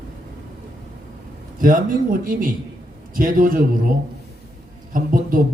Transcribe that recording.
대한민국은 이미 제도적으로 한 번도.